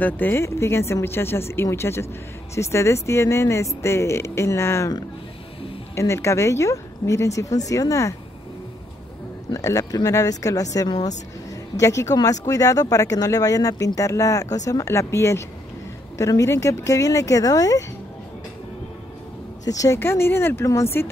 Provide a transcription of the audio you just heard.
Fíjense, muchachas y muchachos, si ustedes tienen en el cabello, miren si funciona. Es la primera vez que lo hacemos. Ya aquí con más cuidado para que no le vayan a pintar la, ¿cómo se llama? La piel. Pero miren qué bien le quedó, ¿eh? Se checa, miren el plumoncito.